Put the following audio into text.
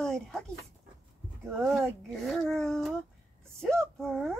Huggies. Good girl. Super.